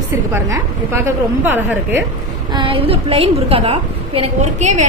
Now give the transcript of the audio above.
இருக்கு பாருங்க. இது பார்க்கறதுக்கு ரொம்ப அழகா இருக்கு. இது வந்து பிளைன் புர்கா தான். இப்போ எனக்கு ஒர்க்கே.